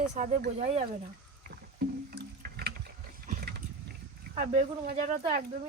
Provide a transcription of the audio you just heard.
স্বাদে বোঝাই যাবে না। আর বেগুন ভাজাটা তো একদমই।